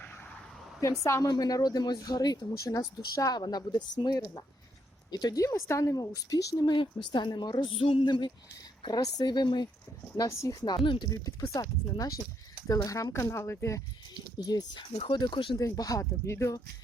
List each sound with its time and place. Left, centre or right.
1.0 s speech: left
1.3 s speech: left
3.2 s speech: left
5.1 s speech: left
6.7 s a woman's voice: left
10.2 s speech: left
11.0 s speech: left
13.1 s speech: left
14.3 s a woman's voice: left
15.5 s speech: left